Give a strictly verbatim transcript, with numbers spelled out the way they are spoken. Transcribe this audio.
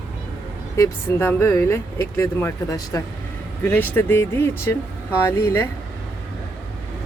Hepsinden böyle ekledim arkadaşlar. Güneşte değdiği için haliyle.